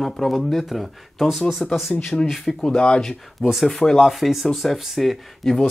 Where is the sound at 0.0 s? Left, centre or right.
Centre.